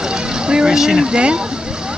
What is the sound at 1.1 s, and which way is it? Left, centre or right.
Speech, right.